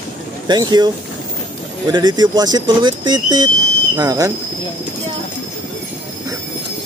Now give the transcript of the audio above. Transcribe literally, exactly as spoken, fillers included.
Thank you. Udah ditiup wasit peluit titit. Nah kan? Iya.